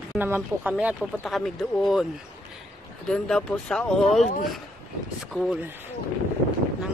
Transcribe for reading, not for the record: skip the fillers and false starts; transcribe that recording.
Naman po kami at pupunta kami doon. Doon daw po sa old school. Ng